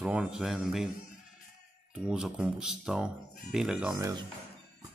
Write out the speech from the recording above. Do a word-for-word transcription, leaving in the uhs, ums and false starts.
Eletrônicos, né? Bem, usa combustão, bem legal mesmo.